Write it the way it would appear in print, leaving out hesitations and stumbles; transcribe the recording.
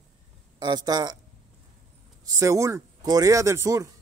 Hasta Seúl, Corea del Sur.